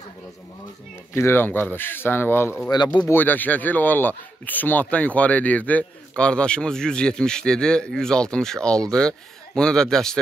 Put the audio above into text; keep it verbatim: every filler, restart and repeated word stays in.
Bilirəm qardaş. Sən elə bu boyda şəkil valla üç yüz manatdan yuxarı eləyirdi. Qardaşımız yüz yetmiş dedi, yüz altmış aldı. Bunu da dəstək.